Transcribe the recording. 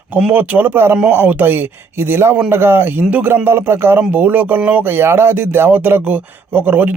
కుంభోత్సవాలు ప్రారంభం అవుతాయి. ఇది ఇలా ఉండగా హిందూ గ్రంథాల ప్రకారం భూలోకంలో ఒక ఏడాది దేవతలకు ఒక రోజు.